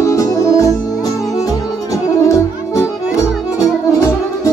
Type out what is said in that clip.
(no speech)